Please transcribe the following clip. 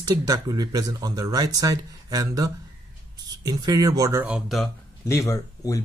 Cystic duct will be present on the right side, and the inferior border of the liver will